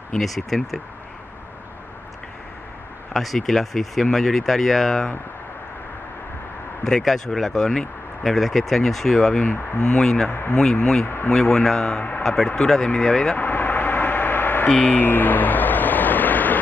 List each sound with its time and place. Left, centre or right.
0.2 s speech: centre
3.1 s speech: centre
6.8 s speech: centre
9.4 s speech: left
9.8 s speech: centre
10.3 s speech: left
11.3 s speech: centre
13.4 s vehicle: left
14.7 s a sound: left
15.0 s vehicle: left